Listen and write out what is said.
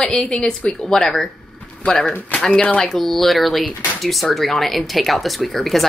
Anything to squeak, whatever, whatever. I'm gonna like literally do surgery on it and take out the squeaker because